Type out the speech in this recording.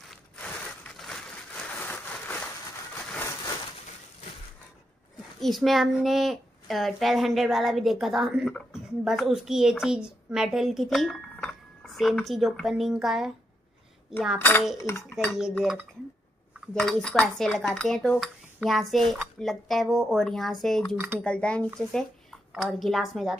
इसमें हमने 1200 वाला भी देखा था, बस उसकी ये चीज़ मेटल की थी, सेम चीज़ ओपनिंग का है। यहाँ पे इसका ये दे रखा है, जब इसको ऐसे लगाते हैं तो यहाँ से लगता है वो, और यहाँ से जूस निकलता है नीचे से और गिलास में जाता है।